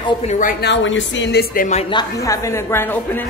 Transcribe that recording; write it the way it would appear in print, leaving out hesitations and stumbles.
Opening right now. When you're seeing this, they might not be having a grand opening.